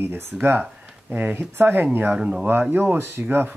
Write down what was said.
ですが、左辺にあるのは陽子が